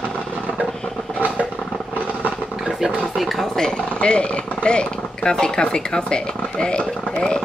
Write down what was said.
Coffee, coffee, coffee. Hey, hey. Coffee, coffee, coffee. Hey, hey.